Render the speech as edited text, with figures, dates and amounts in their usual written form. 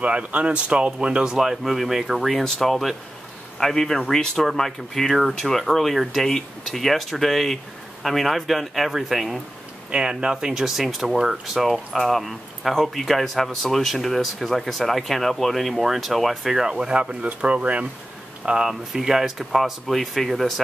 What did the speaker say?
I've uninstalled Windows Live Moviemaker, reinstalled it. I've even restored my computer to an earlier date, to yesterday. I mean, I've done everything, and nothing just seems to work. So I hope you guys have a solution to this, because like I said, I can't upload anymore until I figure out what happened to this program. If you guys could possibly figure this